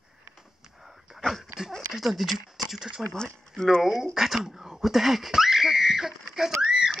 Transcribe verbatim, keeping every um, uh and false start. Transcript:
Kaiton, did you did you touch my butt? No. Kaiton, what the heck? Kaiton.